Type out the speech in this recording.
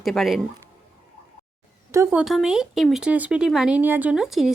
পারেন। তো প্রথমেই এই মিষ্টি রেসিপিটি বানিয়ে নেওয়ার জন্য চিনি।